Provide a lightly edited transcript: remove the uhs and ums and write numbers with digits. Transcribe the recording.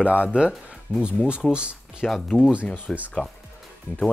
Nos músculos que aduzem a sua escápula. Então